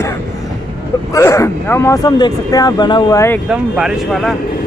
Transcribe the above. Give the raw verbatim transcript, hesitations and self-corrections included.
और मौसम देख सकते हैं आप, बना हुआ है एकदम बारिश वाला।